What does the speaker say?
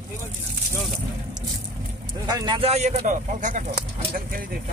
খালি নেজা ইয়ে কাটো, পালখা কাটো, আমি খালি খেয়ে দিই।